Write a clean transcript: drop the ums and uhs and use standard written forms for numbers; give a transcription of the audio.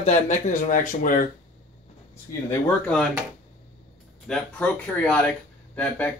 That mechanism of action where, excuse me, they work on that prokaryotic, that